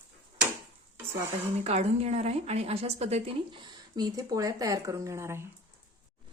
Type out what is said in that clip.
So आता हे मी काढून घेणार आहे आणि अशाच पद्धतीने मी इथे पोळ्या तयार करून घेणार आहे.